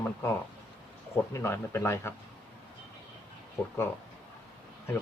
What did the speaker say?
มันก็ ขดนิดหน่อยไม่เป็นไรครับ ขดก็ ให้